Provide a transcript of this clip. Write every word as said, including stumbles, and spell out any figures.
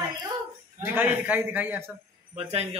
दिखाइए दिखाइए दिखाइए आप सब। बच्चा इनका।